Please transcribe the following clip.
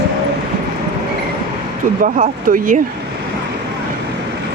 Тут багато є.